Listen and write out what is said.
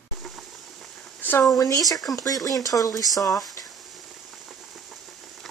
So when these are completely and totally soft,